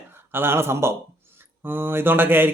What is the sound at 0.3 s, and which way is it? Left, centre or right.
A man's voice, right.